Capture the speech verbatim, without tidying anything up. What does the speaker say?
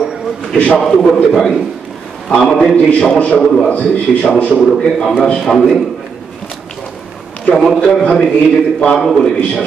একটু শক্ত করতে পারি, আমাদের যে সমস্যাগুলো আছে সেই সমস্যাগুলোকে আমরা সামনে চমৎকারভাবে নিয়ে যেতে পারবো বলে বিশ্বাস।